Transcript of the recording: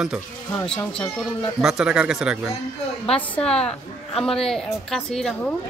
তো? হ্যাঁ, সংসার করুম না। বাচ্চাটা কার কাছে রাখবেন? বাচ্চা আমার কাছেই রাখুম।